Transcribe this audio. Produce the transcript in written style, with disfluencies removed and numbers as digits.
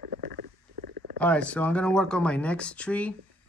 All right, so I'm gonna work on my next tree.